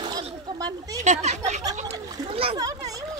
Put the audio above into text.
Kamanti.